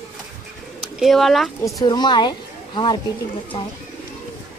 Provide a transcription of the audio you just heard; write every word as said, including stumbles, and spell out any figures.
ये वाला? ये सुरमा है, हमारे पीटी बच्चा है।